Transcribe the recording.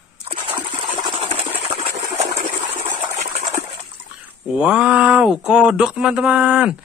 Wow, kodok teman-teman.